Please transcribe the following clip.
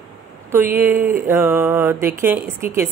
तो ये देखें इसकी कैसी।